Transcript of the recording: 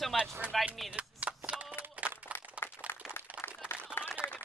So much for inviting me. This is such an honor to